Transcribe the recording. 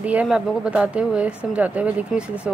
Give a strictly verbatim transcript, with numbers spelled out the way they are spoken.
दिया है। मैं आप लोगों को बताते हुए समझाते हुए लिख रही हूँ।